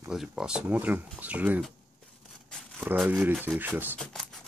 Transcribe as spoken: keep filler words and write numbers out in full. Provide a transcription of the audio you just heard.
Давайте посмотрим. К сожалению, проверить я их сейчас.